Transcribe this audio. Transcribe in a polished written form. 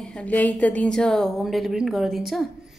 ल्याइ त दिन्छ, होम डेलिभरी पनि गरिदिन्छ।